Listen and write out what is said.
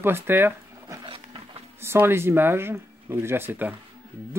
Poster sans les images. Donc déjà c'est un